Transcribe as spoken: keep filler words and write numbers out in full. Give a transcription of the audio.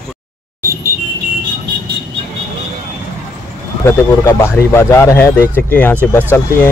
फतेहपुर का बाहरी बाजार है, देख सकते हो यहाँ से बस चलती है।